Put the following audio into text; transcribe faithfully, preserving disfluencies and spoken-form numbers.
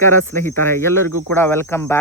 ನಮಸ್ಕಾರ ಸ್ನೇಹಿತರೆ, ಎಲ್ಲರಿಗೂ ಕೂಡ welcome back.